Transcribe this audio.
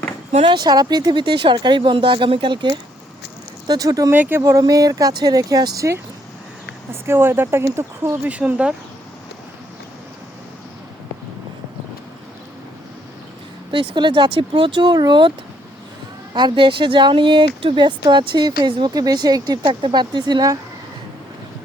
মনে হয় সারা পৃথিবীতেই সরকারি বন্ধ আগামীকালকে। তো ছোটো মেয়েকে বড় মেয়ের কাছে রেখে আসছি। আজকে ওয়েদারটা কিন্তু খুবই সুন্দর। তো স্কুলে যাচ্ছি, প্রচুর রোদ, আর দেশে যাওয়া নিয়ে একটু ব্যস্ত আছি, ফেসবুকে বেশি অ্যাক্টিভ থাকতে পারতেছি না।